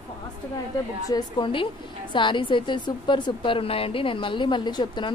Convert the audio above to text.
ఫాస్ట్గా అయితే బుక్ చేసుకోండి. శారీస్ అయితే సూపర్ సూపర్ ఉన్నాయండి. నేను మళ్ళీ మళ్ళీ చెప్తున్నాను.